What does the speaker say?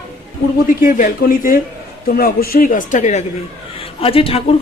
পূর্ব দিকে ব্যালকনিতে তোমরা অবশ্যই গাছটাকে রাখবে। আজ ঠাকুর।